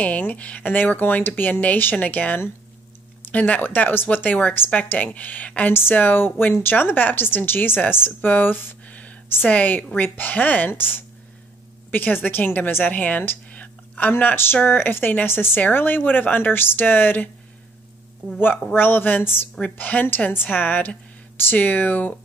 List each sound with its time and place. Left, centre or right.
0.0 s a woman's voice: left
18.8 s a woman's voice: left